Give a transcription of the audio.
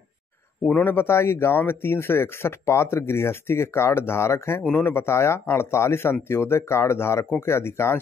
उन्होंने बताया कि गांव में 361 पात्र गृहस्थी के कार्ड धारक हैं। उन्होंने बताया 48 अंत्योदय कार्ड धारकों के अधिकांश।